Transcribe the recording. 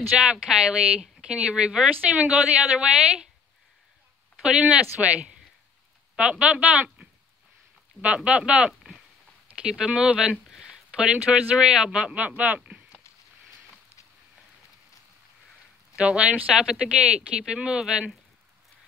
Good job, Kylie. Can you reverse him and go the other way? Put him this way. Bump, bump, bump. Bump, bump, bump. Keep him moving. Put him towards the rail. Bump, bump, bump. Don't let him stop at the gate. Keep him moving.